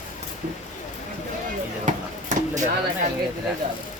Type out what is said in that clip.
এই যে রন্না খুলে দেখালাম না, এই।